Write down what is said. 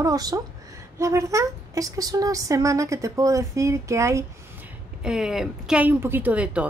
Amoroso, la verdad es que es una semana que te puedo decir que hay un poquito de todo.